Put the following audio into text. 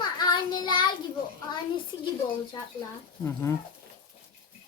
Anneler gibi, annesi gibi olacaklar. Hı.